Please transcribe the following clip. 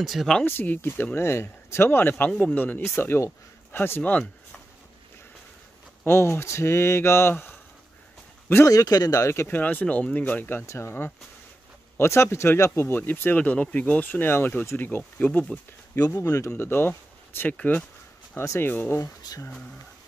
제 방식이 있기 때문에 저만의 방법론은 있어요. 하지만 제가 무조건 이렇게 해야 된다 이렇게 표현할 수는 없는 거니까, 자, 어차피 전략 부분 잎색을 더 높이고 순회양을 더 줄이고 요 부분을 좀 더 체크하세요. 자.